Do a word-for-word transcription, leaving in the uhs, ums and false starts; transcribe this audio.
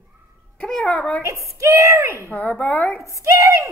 Come here, Herbert. It's scary. Herbert. It's scaring.